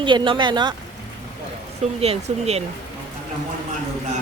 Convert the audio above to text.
เย็นเนาะแม่เนาะ ซุ่มเย็นซุ่มเย็น ขันน้ำมนต์มาลูกหลาน